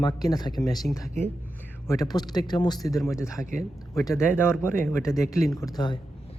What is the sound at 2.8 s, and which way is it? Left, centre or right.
Speech, centre.